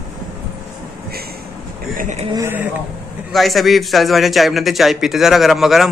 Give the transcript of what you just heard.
Guys अभी size भाई ने चाय बनाते, चाय पीते जरा गरम गरम।